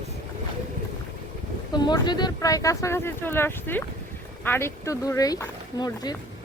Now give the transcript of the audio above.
তো মসজিদের প্রায় কাছাকাছি চলে আসছি, আর একটু দূরেই মসজিদ।